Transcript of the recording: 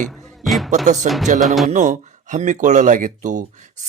ಈ ಪಥಸಂಚಲನವನ್ನು ಹಮ್ಮಿಕೊಳ್ಳಲಾಗಿತ್ತು.